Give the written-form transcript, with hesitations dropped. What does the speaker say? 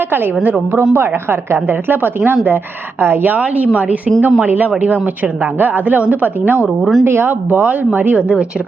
கலை வந்து ரொம்ப ரொம்ப அழகாக இருக்குது. அந்த இடத்துல பார்த்தீங்கன்னா அந்த யாழி மாதிரி சிங்கம் மாதிரிலாம் வடிவமைச்சிருந்தாங்க. அதில் வந்து பார்த்தீங்கன்னா ஒரு உருண்டையாக பால் மாதிரி வந்து வச்சுருக்காங்க.